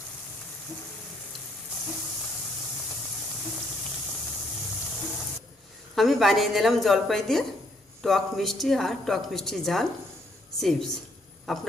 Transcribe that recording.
আমি বানিয়ে নিলাম জলপাই দিয়ে টক মিষ্টি আর টক মিষ্টি ঝাল চিপস। আপনার।